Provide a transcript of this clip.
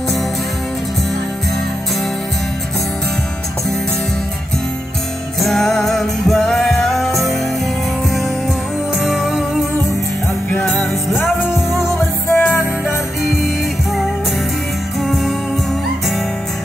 Dan bayangmu akan selalu bersandar di hatiku.